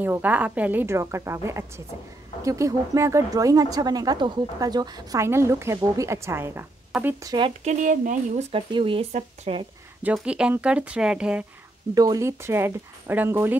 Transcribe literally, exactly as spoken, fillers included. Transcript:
होगा, आप पहले ही ड्रॉ कर पाओगे अच्छे से, क्योंकि हुप में अगर ड्राइंग अच्छा बनेगा तो हुप का जो फाइनल लुक है वो भी अच्छा आएगा। अभी थ्रेड के लिए मैं यूज़ करती हूँ ये सब थ्रेड, जो कि एंकर थ्रेड है, डोली थ्रेड, रंगोली।